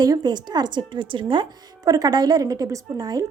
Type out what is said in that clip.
இதையும் பேஸ்ட்டாக அரைச்சிட்டு வச்சுருங்க. இப்போ ஒரு கடாயில் 2 table spoon oil,